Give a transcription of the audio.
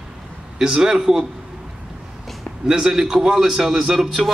І зверху не залікувалися, але зарубцювалися.